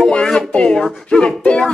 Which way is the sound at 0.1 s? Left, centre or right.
Centre.